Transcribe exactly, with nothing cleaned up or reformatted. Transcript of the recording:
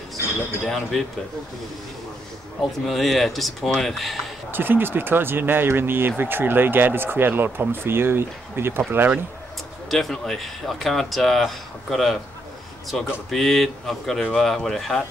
Sort of let me down a bit, but ultimately, yeah, disappointed. Do you think it's because you now you're in the Victory League ad has created a lot of problems for you with your popularity? Definitely. I can't, uh, I've got a, so I've got the beard, I've got to uh, wear a hat.